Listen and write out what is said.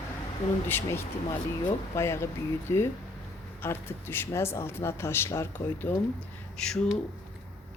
Bunun düşme ihtimali yok. Bayağı büyüdü. Artık düşmez. Altına taşlar koydum. Şu.